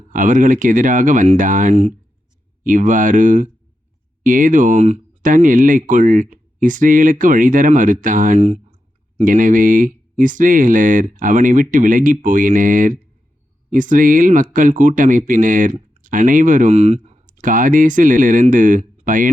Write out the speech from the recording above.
அவர்களுக்கு எதிராக வந்தான். இவ்வாறு ஏதோம் தன் எல்லைக்குள் இஸ்ரேலுக்கு வழிதர மறுத்தான். எனவே இஸ்ரேலர் அவனை விட்டு விலகிப் போயினர். இஸ்ரேல் மக்கள் கூட்டமைப்பினர் அனைவரும் காதேசிலிருந்து பயணம்.